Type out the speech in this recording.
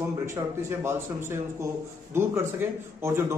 हम भिक्षावृत्ति से, बाल श्रम से उसको दूर कर सकें और जो।